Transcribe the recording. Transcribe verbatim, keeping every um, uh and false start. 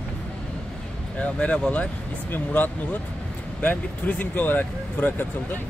E, merhabalar, ismim Murat Nuhut. Ben bir turizmci olarak tura katıldım.